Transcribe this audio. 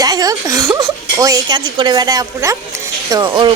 যাই হোক, ও এই কাজই করে বেড়ায় আপুরা। তো ওর।